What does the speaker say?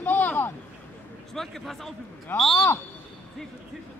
Mauer ran! Schmatke, pass auf, Junge! Ja!